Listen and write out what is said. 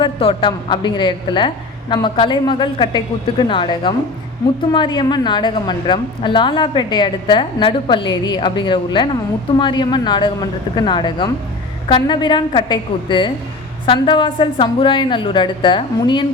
தோட்டம் அப்படிங்கிற இடத்துல நம்ம கலைமகள் கட்டைக்கூத்துக்கு நாடகம். முத்துமாரியம்மன் நாடக மன்றம் லாலாப்பேட்டை அடுத்த நடுப்பல்லேரி அப்படிங்கிற ஊரில் நம்ம முத்துமாரியம்மன் நாடக மன்றத்துக்கு நாடகம். கண்ணபிரான் கட்டைக்கூத்து சந்தவாசல் சம்புராயநல்லூர் அடுத்த முனியன்.